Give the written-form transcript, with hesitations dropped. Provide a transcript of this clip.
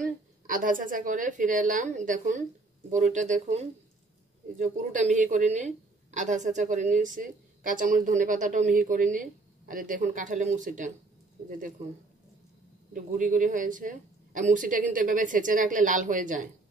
আধা চাচা করে ফিরে এলাম। দেখুন বড়িটা দেখুন, এই যে পুরোটা মিহি করে নি, আধা চাচা করে নিয়েছি। কাঁচামরিচ ধনে পাতাটাও মিহি করে নি। আর দেখুন কাঁঠালের মুসিটা, এই যে দেখুন একটু গুঁড়ি গুঁড়ি হয়েছে। আর মুসিটা কিন্তু এভাবে ছেঁচে রাখলে লাল হয়ে যায়।